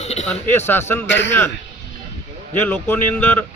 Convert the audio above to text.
અને એ શાસન દરમિયાન જે લોકોની અંદર